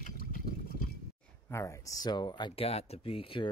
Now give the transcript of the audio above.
All right, so I got the beaker.